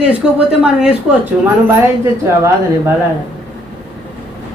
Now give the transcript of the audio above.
వేసుకోకపోతే మనం వేసుకోవచ్చు, మనం భరాయించవచ్చు ఆ బాధని బలాన్ని.